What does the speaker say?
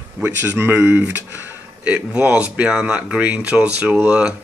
which has moved. It was behind that green toadstool there.